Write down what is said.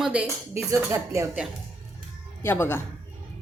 मध्ये भिजत घातल्या होत्या. या बघा.